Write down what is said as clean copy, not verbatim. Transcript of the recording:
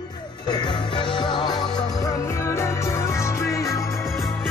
Across 110th Street.